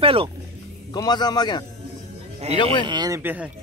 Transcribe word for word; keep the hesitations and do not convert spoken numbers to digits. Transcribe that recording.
Pelo. ¿Cómo hace la máquina? Mira, güey. Empieza.